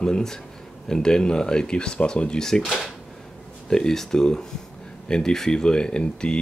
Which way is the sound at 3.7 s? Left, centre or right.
Centre.